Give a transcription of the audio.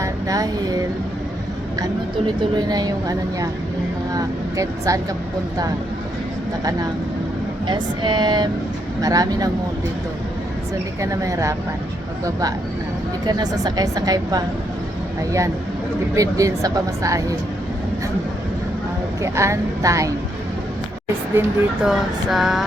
Dahil ano, tuloy-tuloy na yung ano niya, yung mga kahit saan ka pupunta. Punta ka ng SM, marami ng mall dito. So hindi ka na mahirapan. Pagbaba na. Hindi ka na sasakay-sakay pa. Ayan, tipid din sa pamasahe. Okay, and time. Is din dito sa